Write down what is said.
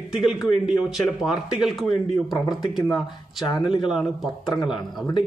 വ്യക്തികൾക്ക് വേണ്ടിയോ ചില പാർട്ടികൾക്ക് വേണ്ടിയോ പ്രവർത്തിക്കുന്ന ചാനലുകളാണ്, പത്രങ്ങളാണ്. അവരുടെ.